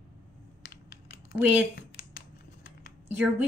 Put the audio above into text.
With your